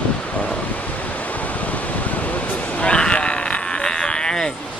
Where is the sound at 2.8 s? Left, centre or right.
Left.